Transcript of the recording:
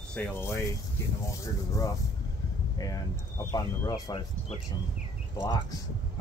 Sailaway, getting them over here to the roof. And up on the roof, I've put some blocks.